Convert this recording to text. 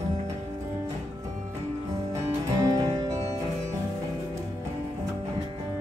(no speech)